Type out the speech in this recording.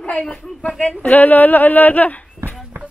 Kay matumpagan. La la la la la.